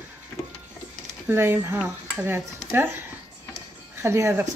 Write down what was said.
نلايمها، خليها ترتاح، خليها.